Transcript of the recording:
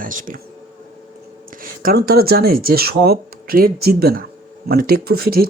আসবে, কারণ তারা জানে যে সব ট্রেড জিতবে না, মানে take profit hit.